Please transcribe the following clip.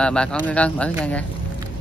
Bà con coi, mở khẩu trang ra.